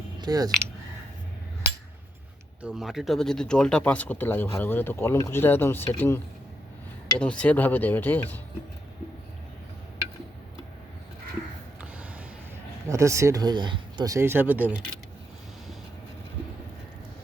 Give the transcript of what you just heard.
ঠিক আছে। তো মাটির টবে যদি জলটা পাস করতে লাগে ভালো করে, তো কলম কুচিটা একদম সেটিং, একদম সেটভাবে দেবে, ঠিক আছে, যাতে সেট হয়ে যায়, তো সেই হিসাবে দেবে।